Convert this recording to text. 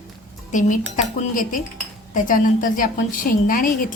ते मीठ टाकून घेते. त्याच्यानंतर जे आपण शेंगदाणे घेतले.